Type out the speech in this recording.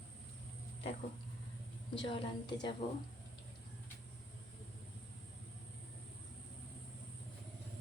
দেখো জল আনতে যাব।